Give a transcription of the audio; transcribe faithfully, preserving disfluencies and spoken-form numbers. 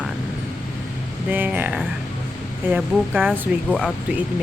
There. Kaya bukas, we go out to eat.